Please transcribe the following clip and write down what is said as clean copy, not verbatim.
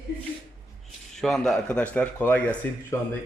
Şu anda arkadaşlar kolay gelsin. Şu anda.